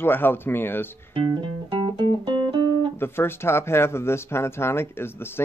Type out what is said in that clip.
What helped me is the first top half of this pentatonic is the